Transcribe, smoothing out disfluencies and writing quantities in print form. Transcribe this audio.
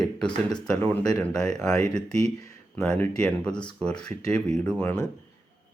8 cent സ്ഥലമുണ്ട്. 2450 square feet വീടുമാണ്.